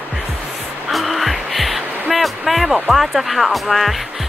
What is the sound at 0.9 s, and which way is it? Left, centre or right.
Music, centre.